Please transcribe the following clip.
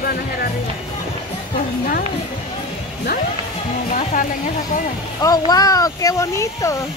Van a hacer arriba. Pues nada. ¿Nada? Nomás salen esas cosas. Oh, wow, qué bonito.